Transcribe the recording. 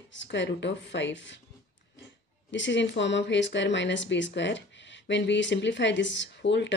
square root of 5. This is in form of a square minus b square. When we simplify this whole term,